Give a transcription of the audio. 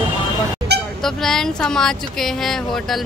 तो फ्रेंड्स हम आ चुके हैं होटल।